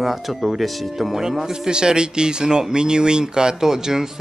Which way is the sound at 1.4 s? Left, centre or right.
Centre.